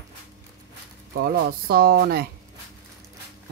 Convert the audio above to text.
Có lò xo này.